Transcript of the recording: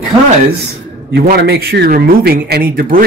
Because you want to make sure you're removing any debris.